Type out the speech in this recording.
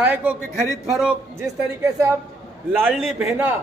गाय को की खरीद फरोख्त, जिस तरीके से आप लाडली बहना।